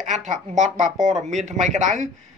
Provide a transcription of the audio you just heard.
អត្ថបទបាទព័ត៌មានថ្មីក្តៅ។